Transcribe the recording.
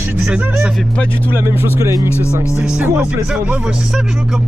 Ça fait pas du tout la même chose que la MX-5. C'est complètement moi, c'est ça que je veux comme